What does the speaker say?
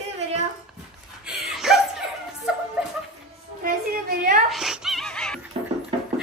The video? I scared me so bad. Can I see the video?